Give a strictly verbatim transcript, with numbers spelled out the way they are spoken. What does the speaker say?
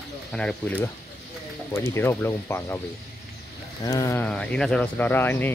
Mana ada pula. Pokoknya kira pulau umpang kawe. Ha, inilah saudara-saudara ini.